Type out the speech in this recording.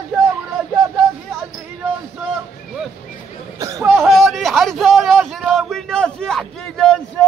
وهاني حرثة يا شراوي الناس يحكي.